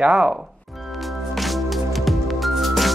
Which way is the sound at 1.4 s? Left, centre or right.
Centre.